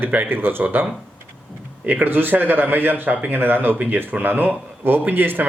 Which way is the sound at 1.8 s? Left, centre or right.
Right.